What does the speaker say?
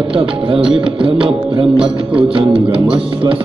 भ्रमिभ्रमभ्रमद्भुजङ्गमश्व।